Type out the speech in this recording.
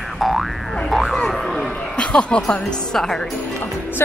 Oh, I'm sorry.